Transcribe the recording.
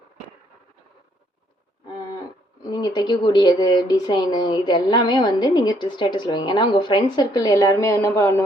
நீங்கள் தைக்கக்கூடியது டிசைனு இது எல்லாமே வந்து நீங்கள் ஸ்டேட்டஸில் வைங்க. ஏன்னா உங்கள் ஃப்ரெண்ட்ஸ் சர்க்கிள் எல்லாருமே என்ன பண்ணுவாங்க?